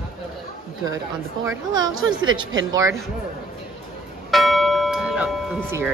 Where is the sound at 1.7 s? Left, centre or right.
Right.